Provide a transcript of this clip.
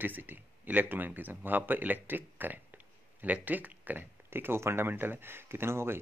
Electromagnetism, वहां पर electric current, electric current, ठीक है, वो फंडामेंटल है। कितने हो गई?